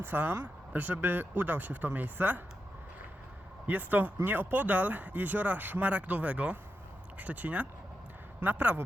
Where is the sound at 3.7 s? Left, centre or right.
Right.